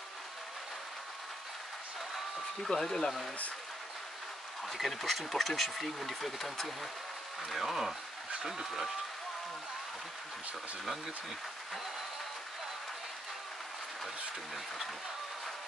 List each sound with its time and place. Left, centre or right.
2.7 s speech: centre
4.6 s speech: centre
7.6 s speech: centre
8.4 s speech: right